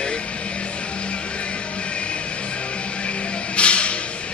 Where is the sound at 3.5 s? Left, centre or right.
Left.